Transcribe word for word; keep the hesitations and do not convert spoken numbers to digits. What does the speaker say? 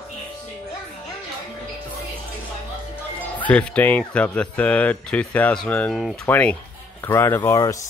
fifteenth of the third, two thousand twenty. Coronavirus.